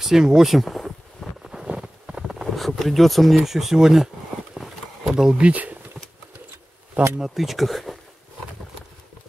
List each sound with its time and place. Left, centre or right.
0.0 s speech: centre
1.4 s a sound: centre
2.4 s speech: centre
4.6 s a sound: centre
5.4 s speech: right
7.2 s speech: centre